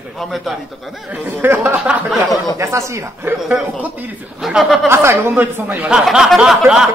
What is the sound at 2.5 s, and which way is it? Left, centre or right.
Speech, right.